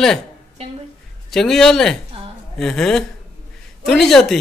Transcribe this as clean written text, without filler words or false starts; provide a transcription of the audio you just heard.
है? चंगी। चंगी हाल है? हाँ। तू नहीं जाती?